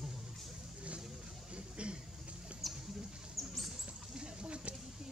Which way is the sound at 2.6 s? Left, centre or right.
Centre.